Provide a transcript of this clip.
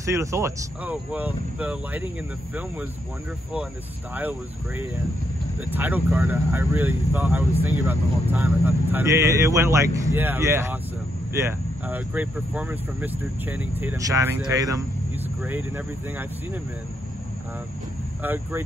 Theater thoughts? Oh, well, the lighting in the film was wonderful and the style was great, and the title card, I really thought I was thinking about the whole time. I thought the title card. It went like... Yeah, it was awesome. Yeah. Great performance from Mr. Channing Tatum. Channing Tatum. He's great in everything I've seen him in. A great